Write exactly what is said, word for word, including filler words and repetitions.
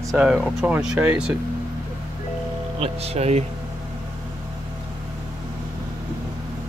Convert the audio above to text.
So I'll try and show you. So let's show you.